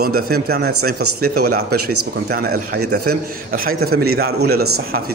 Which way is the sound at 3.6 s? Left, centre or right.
Right.